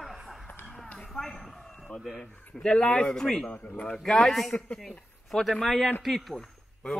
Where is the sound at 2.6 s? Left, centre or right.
Centre.